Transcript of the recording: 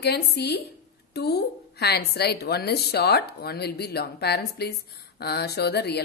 You can see two hands, right? One is short, one will be long. Parents, please show the real.